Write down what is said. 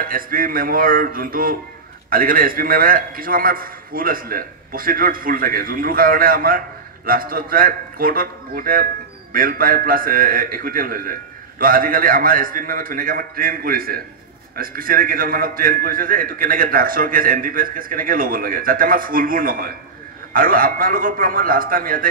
SP মেমৰ যোনটো আজিকালি SP মেমে কিছুমান আমাৰ ভুল আছিলে, প্ৰচিডিউৰত ভুল থাকে, যোনটোৰ কাৰণে আমাৰ লাষ্টত যায় কোৰ্টত বহুতে বেল পায়, প্লাছ একুইটেল হৈ যায়। তো আজিকালি আমাৰ SP মেমে ধুনীয়াকৈ আমাক ট্ৰেইন কৰিছে, স্পেচিয়েলি কেইজনমানক ট্ৰেইন কৰিছে যে এইটো কেনেকৈ ড্ৰাগছৰ cash, NDPS cash কেনেকৈ ল'ব লাগে, যাতে আমাৰ ভুলবোৰ নহয়। আৰু আপোনালোকৰ পৰা মই লাষ্ট টাইম ইয়াতে।